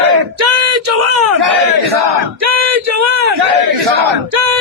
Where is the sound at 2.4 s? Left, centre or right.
Right.